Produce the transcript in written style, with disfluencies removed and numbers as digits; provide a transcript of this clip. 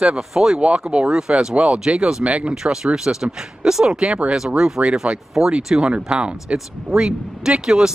Have a fully walkable roof as well. Jayco's Magnum Truss roof system. This little camper has a roof rated for like 4,200 pounds. It's ridiculous.